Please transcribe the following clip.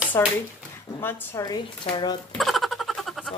Sorry. Sorry. Charot. So,